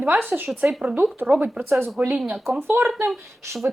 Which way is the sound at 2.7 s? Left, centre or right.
Right.